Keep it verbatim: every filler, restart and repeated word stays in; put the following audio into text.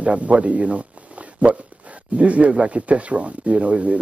That body, you know. But this year is like a test run, you know. It's.